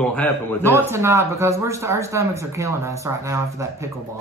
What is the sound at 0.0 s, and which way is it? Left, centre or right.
Speech, centre.